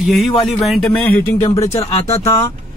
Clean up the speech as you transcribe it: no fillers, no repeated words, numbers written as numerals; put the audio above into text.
यही वाली वेंट में हीटिंग टेम्परेचर आता था।